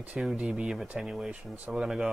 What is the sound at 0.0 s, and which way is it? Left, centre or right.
Speech, centre.